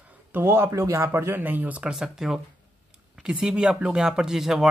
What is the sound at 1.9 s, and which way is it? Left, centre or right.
Speech, centre.